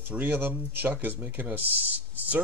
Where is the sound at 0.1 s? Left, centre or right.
Right.